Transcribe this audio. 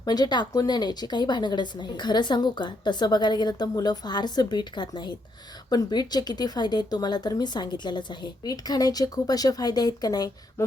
म्हणजे टाकून देण्याची काही भानगडच नाही. खरं सांगू का, तसं बघायला गेलं तर मुलं फारसं बीट खात नाहीत, पण बीटचे किती फायदे आहेत तुम्हाला तर मी सांगितलेलंच आहे. बीट खाण्याचे खूप असे फायदे आहेत का नाही? मग.